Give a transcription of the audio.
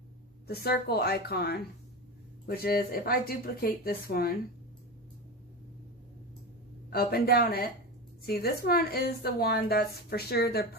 The circle icon, which is if I duplicate this one, up and down it, see this one is the one that's for sure the